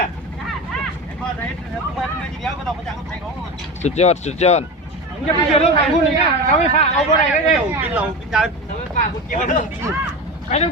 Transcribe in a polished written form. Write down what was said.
สุดยอดสุดยอด อย่าไปเกี่ยวเรื่องของคุณอีกนะเขาไม่ฟ้าเอาบ่ได้เลย กินเรากินยา ไป